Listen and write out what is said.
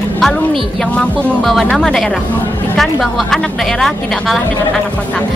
Alumni yang mampu membawa nama daerah, membuktikan bahwa anak daerah tidak kalah dengan anak kota.